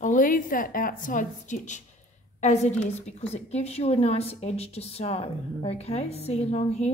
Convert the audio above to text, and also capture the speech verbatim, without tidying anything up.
I'll leave that outside stitch as it is because it gives you a nice edge to sew. Mm-hmm. Okay, see along here?